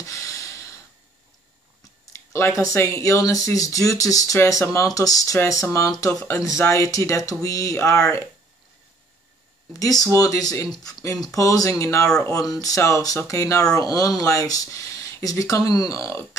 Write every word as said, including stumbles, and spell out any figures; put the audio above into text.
Like I say, illnesses due to stress, amount of stress, amount of anxiety that we are, this world is in, imposing in our own selves, okay, in our own lives, is becoming